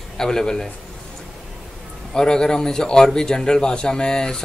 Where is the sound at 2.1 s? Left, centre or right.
Centre.